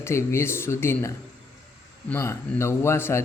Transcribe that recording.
20 સુધીના માં નવા.